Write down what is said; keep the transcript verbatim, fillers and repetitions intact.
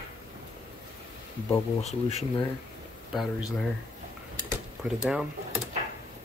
Bubble solution there, batteries there. Put it down.